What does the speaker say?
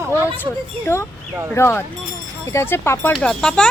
ও ছোট্ট রথ, এটা হচ্ছে পাপার রথ। পাপা।